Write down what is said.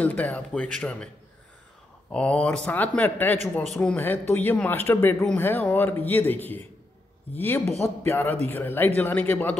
मिलता है आपको एक्स्ट्रा में, और साथ में अटैच वॉशरूम है। तो ये मास्टर बेडरूम है और ये देखिए ये बहुत प्यारा दिख रहा है लाइट जलाने के बाद।